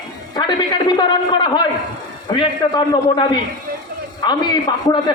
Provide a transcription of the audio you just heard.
Certificate বিতরণ করা হয়, দুই একটা তার নেবো না দিই। আমি বাঁকুড়াতে।